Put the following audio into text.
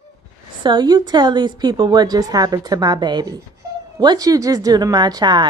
So you tell these people what just happened to my baby. What you just do to my child.